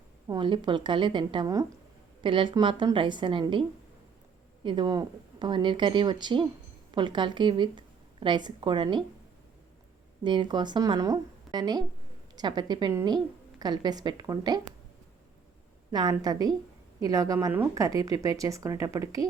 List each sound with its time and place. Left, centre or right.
0.3 s speech: centre
4.6 s speech: centre
10.2 s speech: centre
15.9 s speech: centre